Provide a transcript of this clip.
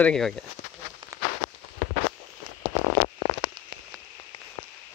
Lagi.